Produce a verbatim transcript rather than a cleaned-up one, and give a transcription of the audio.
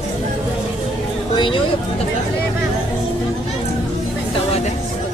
Kuenya yuk, minta wadah.